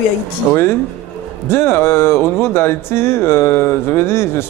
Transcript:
Haïti. Oui. Bien, au niveau d'Haïti, je vais dire, je